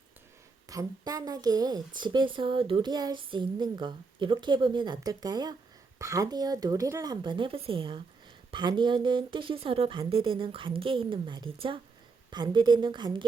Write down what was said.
간단하게 집에서 놀이할 수 있는 거 이렇게 해보면 어떨까요? 반의어 놀이를 한번 해보세요. 반의어는 뜻이 서로 반대되는 관계에 있는 말이죠. 반대되는 관계.